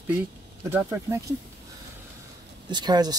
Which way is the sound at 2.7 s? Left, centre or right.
Centre.